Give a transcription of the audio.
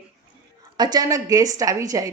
અચાનક ગેસ્ટ આવી જાય.